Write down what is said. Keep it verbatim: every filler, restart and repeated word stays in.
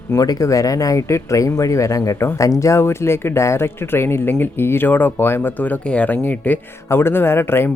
ഇങ്ങോട്ടേക്ക് വരാനായിട്ട് ട്രെയിൻ വഴി വരാൻ കേട്ടോ. തഞ്ചാവൂരിലേക്ക് ഡയറക്റ്റ് ട്രെയിൻ ഇല്ലെങ്കിൽ ഈരോടോ കോയമ്പത്തൂരൊക്കെ ഇറങ്ങിയിട്ട് അവിടുന്ന് വേറെ ട്രെയിൻ.